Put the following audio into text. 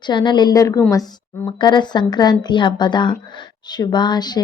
Channel. ಎಲ್ಲರಿಗೂ ಮಕರ ಸಂಕ್ರಾಂತಿ ಹಬ್ಬದ ಶುಭಾಶಯ.